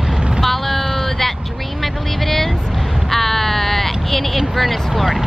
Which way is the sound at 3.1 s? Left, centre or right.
Centre.